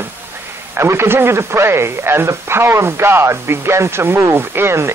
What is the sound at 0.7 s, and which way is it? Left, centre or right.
A man's voice, right.